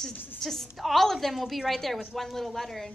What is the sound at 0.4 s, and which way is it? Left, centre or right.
A woman's voice, centre.